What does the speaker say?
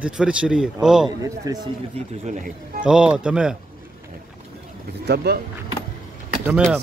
تتفرد سرير. اللي هي بتتفرد سرير دي بتيجي تلفزيون اهي. تمام. بتتطبق. تمام.